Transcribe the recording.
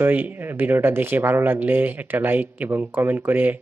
ভিডিওটা দেখে ভালো লাগলে একটা লাইক এবং কমেন্ট করে।